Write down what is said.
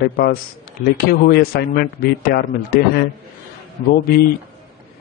पास लिखे हुए असाइनमेंट भी तैयार मिलते हैं, वो भी।